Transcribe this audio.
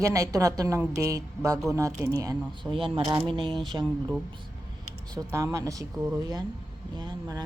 Yan na ito na to ng date bago natin i-ano. So yan, marami na yan siyang globes. So tama na siguro yan. Yan, marami.